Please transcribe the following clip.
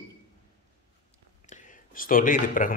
Στολίδι.